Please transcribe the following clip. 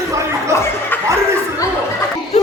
아닙니까? 말을 했어요.